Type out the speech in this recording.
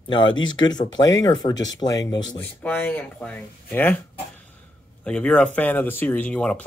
Now, are these good for playing or for displaying mostly? Displaying and playing. Yeah? Like if you're a fan of the series and you want to play.